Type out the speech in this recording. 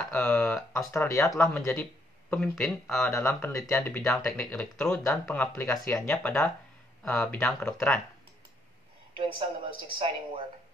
Australia telah menjadi pemimpin dalam penelitian di bidang teknik elektro dan pengaplikasiannya pada bidang kedokteran. Doing some of the most exciting work.